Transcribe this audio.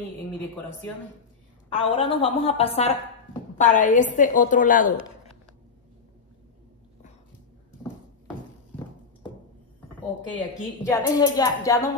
En mis decoraciones. Ahora nos vamos a pasar para este otro lado. Ok, aquí ya dejé, ya no.